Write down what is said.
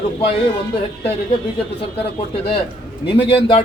ರೂಪಾಯಿ ಒಂದು ಹೆಕ್ಟೇರಿಗೆ ಬಿಜೆಪಿ ಸರ್ಕಾರ ಕೊಟ್ಟಿದೆ. ನಿಮಗೇನು?